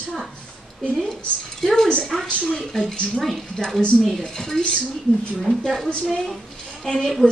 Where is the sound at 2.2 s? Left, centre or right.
Left.